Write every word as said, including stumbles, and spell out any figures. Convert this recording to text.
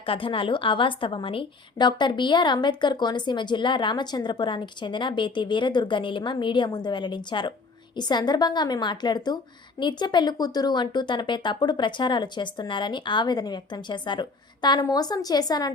కథనాలు అవాస్తవమని doctor BR Ambedkar Konaseema జిల్లా రామచంద్రపురానికి చెందిన బేతి వీరదుర్గ నీలిమ మీడియా ముందు వెల్లడించారు. ఈ సందర్భంగా ఆమె మాట్లాడుతూ నిత్య పెళ్లి కూతురు అంటూ తనపై తప్పుడు ప్రచారాలు చేస్తున్నారని ఆవేదన వ్యక్తం చేశారు. తాను మోసం చేశానంటూ.